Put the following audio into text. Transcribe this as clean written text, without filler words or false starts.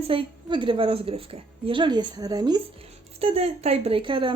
Wygrywa rozgrywkę. Jeżeli jest remis, wtedy tiebreakerem.